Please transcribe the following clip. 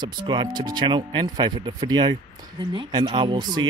Subscribe to the channel and favorite the video, and I will see